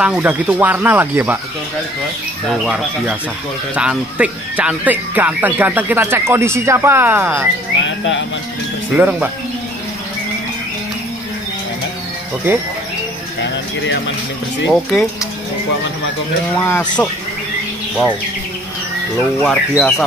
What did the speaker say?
Udah gitu warna lagi ya, Pak. Betul sekali, Bos. Luar biasa. Cantik, cantik, ganteng-ganteng. Kita cek kondisinya, Pak. Mata aman, bersih. Belereng, Pak. Aman. Oke. Kanan kiri aman, bening bersih. Oke. Kuku aman sama komplit. Masuk. Wow. Luar biasa.